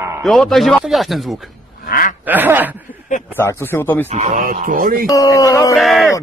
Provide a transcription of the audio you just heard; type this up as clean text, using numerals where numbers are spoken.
Jo, takže to děláš ten zvuk. Tak, co si o tom myslíš? Tolik. Je to dobré!